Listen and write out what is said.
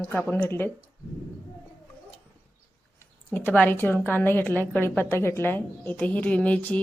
कापून घेतलेत. इथं बारीक चिरून कांदा घेतला आहे, कढीपत्ता घेतला आहे, इथे हिरवी मिरची.